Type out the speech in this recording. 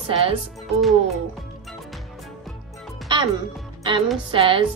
Says O. M. M says.